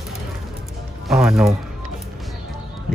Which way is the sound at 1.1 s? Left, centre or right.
Centre.